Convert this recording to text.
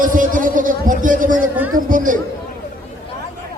సోదరులకు ఒక ప్రత్యేకమైన గుర్తింపు ఉంది.